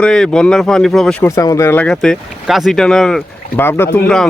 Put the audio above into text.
বন্যার পানি প্রবেশ করছে আমাদের এলাকাতে। কাশি টানার ভাবটা তোমরা।